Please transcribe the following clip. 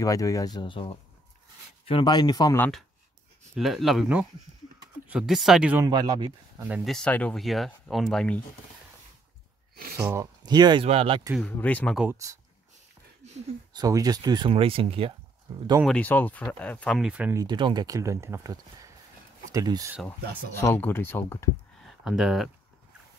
By the way, guys, so if you want to buy any farmland, let Labib know. So this side is owned by Labib, and then this side over here owned by me. So here is where I like to race my goats. So we just do some racing here. Don't worry, it's all family friendly. They don't get killed or anything afterwards if they lose. So it's all good. It's all good. And the